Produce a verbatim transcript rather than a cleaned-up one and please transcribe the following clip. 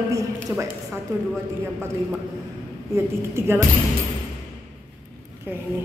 Lebih. Coba satu, dua, tiga, empat, lima. Iya, tiga, tiga lebih. Oke, ini.